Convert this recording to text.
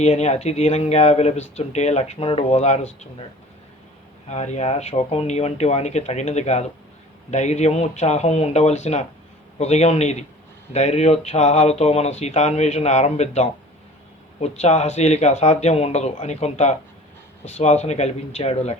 అని అతి దీనంగా విలపిస్తుంటే లక్ష్మణుడు ఓదారుస్తున్నాడు. ఆర్య, శోకం నీ వంటి వానికి తగినది కాదు. ధైర్యము ఉత్సాహం ఉండవలసిన హృదయం నీది. ధైర్యోత్సాహాలతో మనం సీతాన్వేషణ ఆరంభిద్దాం. ఉత్సాహశీలికి అసాధ్యం ఉండదు అని కొంత విశ్వాసాన్ని కల్పించాడు లక్ష్మణుడు.